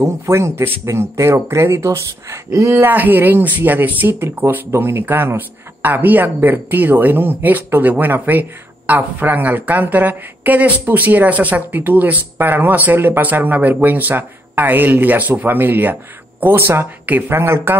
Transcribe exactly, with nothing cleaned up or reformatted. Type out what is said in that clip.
Según fuentes de Entero Créditos, la gerencia de Cítricos Dominicanos había advertido en un gesto de buena fe a Fran Alcántara que dispusiera esas actitudes para no hacerle pasar una vergüenza a él y a su familia, cosa que Fran Alcántara